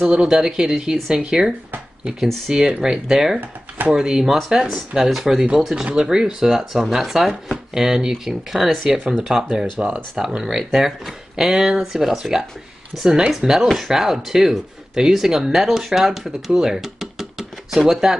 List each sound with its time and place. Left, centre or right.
0.0 s speech: centre
2.1 s speech: centre
2.5 s speech: centre
3.3 s speech: right
3.9 s speech: centre